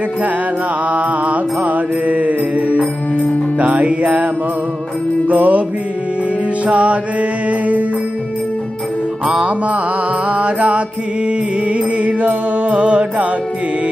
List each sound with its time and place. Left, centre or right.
0.9 s mantra: right
3.5 s music: right
5.3 s music: right
6.7 s music: right
10.3 s music: right
12.0 s music: right